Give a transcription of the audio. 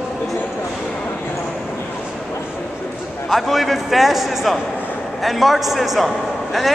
I believe in fascism and Marxism and